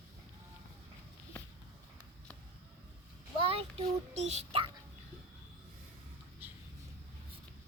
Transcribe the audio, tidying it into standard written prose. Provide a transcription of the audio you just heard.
One, two, three, start.